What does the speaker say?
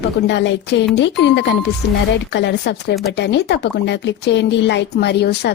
తప్పకుండా లైక్ చేయండి. క్రింద కనిపిస్తున్న red colour subscribe button ని తప్పకుండా క్లిక్ చేయండి. లైక్ మరియు.